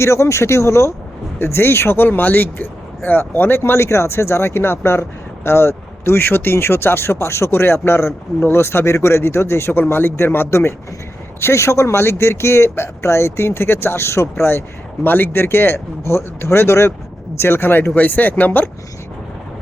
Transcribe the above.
কীরকম সেটি হলো, যেই সকল মালিক, অনেক মালিকরা আছে যারা কিনা আপনার 200, 300, 400, 500 করে আপনার নলস্থা বের করে দিত যেই সকল মালিকদের মাধ্যমে, সেই সকল মালিকদেরকে প্রায় 300 থেকে 400 প্রায় মালিকদেরকে ধরে ধরে জেলখানায় ঢুকাইছে, এক নাম্বার।